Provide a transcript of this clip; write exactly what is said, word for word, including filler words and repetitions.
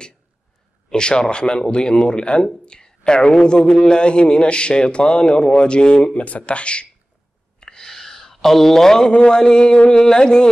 إن شاء الرحمن أضيء النور الآن. أعوذ بالله من الشيطان الرجيم. ما تفتحش. الله ولي الذين.